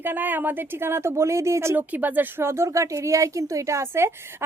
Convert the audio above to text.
ঠিকানায় আমাদের ঠিকানা তো বলেই দিয়েছি, লক্ষ্মীবাজার সদরঘাট এরিয়ায় কিন্তু এটা আছে।